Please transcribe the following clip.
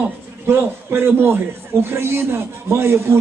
До перемоги. Україна має бути.